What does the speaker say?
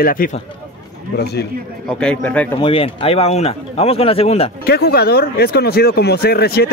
De la FIFA. Brasil. Ok, perfecto, muy bien. Ahí va una. Vamos con la segunda. ¿Qué jugador es conocido como CR7?